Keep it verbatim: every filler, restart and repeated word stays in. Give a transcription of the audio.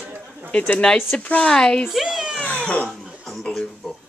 It's a nice surprise. Unbelievable.